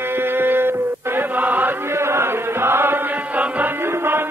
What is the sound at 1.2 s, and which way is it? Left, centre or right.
Chant, right.